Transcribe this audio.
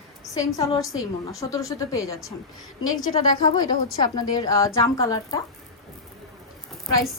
Same salwar same ওড়না, 1700-তে পেয়ে যাচ্ছেন। নেক্সট যেটা দেখাবো এটা হচ্ছে আপনাদের জাম কালারটা, প্রাইস।